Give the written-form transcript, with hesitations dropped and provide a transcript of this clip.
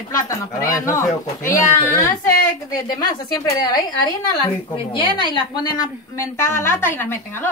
Plátano, pero ella no. Ella hace de masa, siempre de harina, las llena y las pone en la mentada lata y las meten al horno.